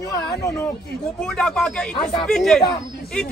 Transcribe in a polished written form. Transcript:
Haanonoki. Kubuda kwake it is speeded. It.